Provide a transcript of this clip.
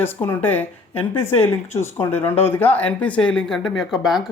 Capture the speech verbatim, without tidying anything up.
చేసుకుని ఉంటే NPCI link చూసుకోండి. రెండవదిగా ఎన్పిసిఐ లింక్ అంటే మీ యొక్క బ్యాంక్.